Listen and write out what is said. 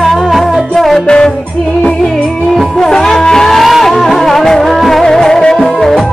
Jodoh kita.